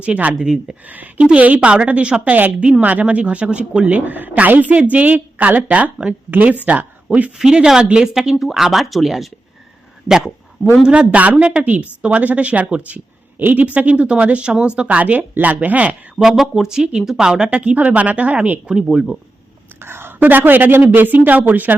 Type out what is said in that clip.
ঝাড় দিতে দিতে। কিন্তু এই পাউডারটা দিয়ে সপ্তাহে একদিন মাঝামাঝি ঘষাঘষি করলে টাইলসের যে কালারটা, মানে গ্লেজটা, ওই ফিরে যাওয়া গ্লেজটা কিন্তু আবার চলে আসবে। দেখো বন্ধুরা, দারুণ একটা টিপস তোমাদের সাথে শেয়ার করছি। এই টিপসটা কিন্তু তোমাদের সমস্ত কাজে লাগবে। হ্যাঁ, বক বক করছি, কিন্তু পাউডারটা কিভাবে বানাতে হয় আমি এক্ষুনি বলবো। তো দেখো, এটা দিয়ে আমি বেসিংটাও পরিষ্কার।